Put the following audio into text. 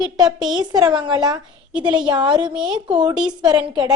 கிட்ட பேசுறவங்களா? இதுல யாருமே கோடீஸ்வரன் கிடையாது.